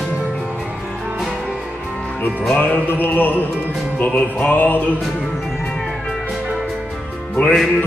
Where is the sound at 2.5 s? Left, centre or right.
Left.